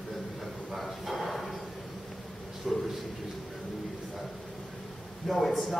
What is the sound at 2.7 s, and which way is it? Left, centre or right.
Speech, centre.